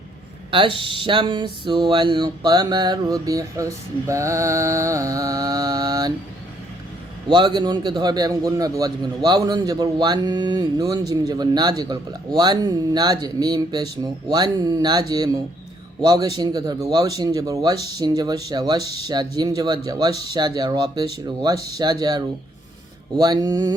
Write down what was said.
আশ-শামসু ওয়াল কমারু বিহুসবান। ওয়াওকে নুনকে ধরবে এবং গুণ হবে ওয়াজিব গুণ। ওয়াও নুন জবর ওয়ান, নুন জিম জবর না জে কলকলা ওয়ান না জে মিম পেশ মু ওয়ান না জে মু। ওয়াওকে শিনকে ধরবে, ওয়াও শিন জবর ওয়াশ, শিন জবর শা ওয়াশ শা, জিম জবর জা ওয়াশ শা জা, র পেশ রু ওয়াশ শা জা রু ওয়ান।